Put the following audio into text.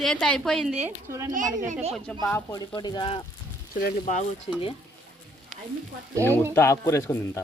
ఇదైతే అయిపోయింది చూడండి. మనకైతే కొంచెం బాగా పొడి పొడిగా చూడండి బాగా వచ్చింది. నేను ఉత్త ఆకుకూర వేసుకొని తింటా.